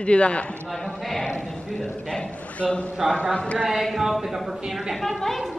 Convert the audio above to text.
To do that. He's like, okay, I can just do this, okay? So trot across the diagonal, pick up her canter down. My legs.